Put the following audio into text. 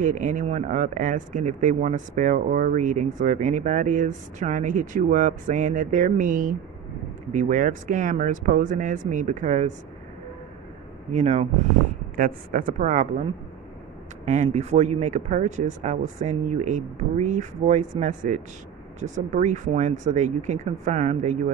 Hit anyone up asking if they want a spell or a reading. So if anybody is trying to hit you up saying that they're me, beware of scammers posing as me, because, you know, that's a problem. And before you make a purchase, I will send you a brief voice message, just a brief one, so that you can confirm that you are